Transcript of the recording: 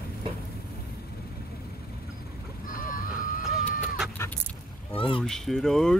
Oh shit, oh